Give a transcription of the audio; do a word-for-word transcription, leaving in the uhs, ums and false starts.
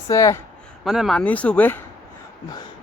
আছে, মানে মানিছো বে।